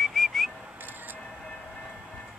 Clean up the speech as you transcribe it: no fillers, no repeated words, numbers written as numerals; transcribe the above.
(no speech)